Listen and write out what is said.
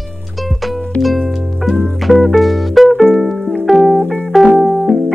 (no speech)